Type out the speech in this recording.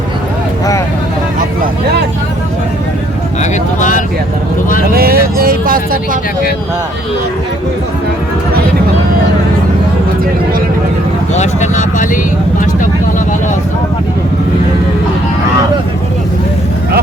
হ্যাঁ, আপনার। আগে তোমার মানে এই পাঁচটা দেখেন। হ্যাঁ। 10টা না পালি 5টা পালা ভালো আছে।